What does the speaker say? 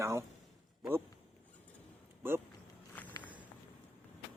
เอา บึ๊บ บึ๊บ